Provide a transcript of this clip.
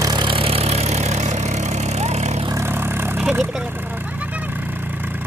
Dito ka lang.